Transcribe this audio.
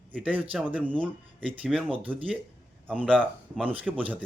এটাই হচ্ছে আমাদের মূল এই থিমের মধ্য দিয়ে আমরা মানুষকে বোঝাতে।